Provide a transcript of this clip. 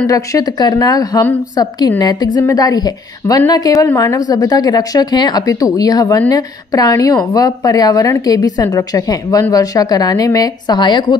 संरक्षित करना हम सबकी नैतिक जिम्मेदारी है। वन न केवल मानव सभ्यता के रक्षक हैं, अपितु यह वन्य प्राणियों व पर्यावरण के भी संरक्षक हैं। वन वर्षा कराने में सहायक होते।